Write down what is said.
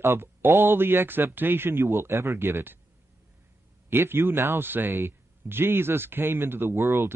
of all the acceptation you will ever give it. If you now say, Jesus came into the world to